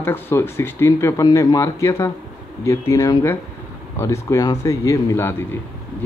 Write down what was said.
तक 16 पे अपन ने मार्क किया था, ये 3 mm गए और इसको यहाँ से ये मिला दीजिए।